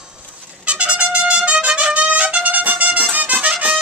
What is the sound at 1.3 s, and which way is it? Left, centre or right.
Music, right.